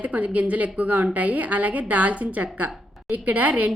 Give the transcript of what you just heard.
కొంచెం గింజలు ఎక్కువగా ఉంటాయి. అలాగే దాల్చిన చెక్క. ఇక్కడ 2